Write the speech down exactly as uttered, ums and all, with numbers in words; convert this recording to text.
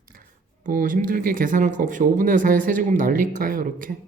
뭐 힘들게 계산할 거 없이 오분의 사의 세제곱 날릴까요? 이렇게.